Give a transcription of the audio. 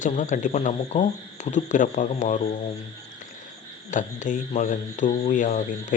கண்டிப்பாக நமக்கும் புது பிறப்பாக மாறுவோம். தந்தை, மகன், தூயாவின்.